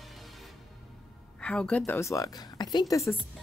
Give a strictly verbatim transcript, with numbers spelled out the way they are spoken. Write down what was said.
how good those look. I think this is